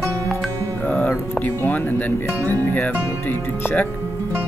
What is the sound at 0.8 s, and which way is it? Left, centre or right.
Music, left.